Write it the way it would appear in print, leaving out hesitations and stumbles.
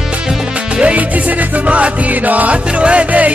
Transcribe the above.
اي تسنت ماتينا.